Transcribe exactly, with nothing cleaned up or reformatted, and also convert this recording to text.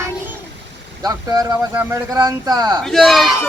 Doctor Babasaheb आंबेडकरांचा. विजय.